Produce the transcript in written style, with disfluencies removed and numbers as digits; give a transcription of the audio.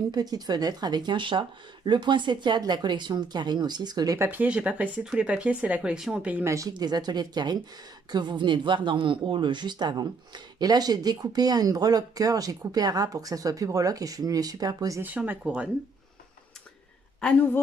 Une petite fenêtre avec un chat, le poinsettia de la collection de Karine aussi, parce que les papiers, j'ai pas précisé tous les papiers, c'est la collection au Pays Magique des ateliers de Karine que vous venez de voir dans mon haul juste avant. Et là, j'ai découpé une breloque cœur, j'ai coupé à ras pour que ça soit plus breloque et je suis venue les superposer sur ma couronne. À nouveau,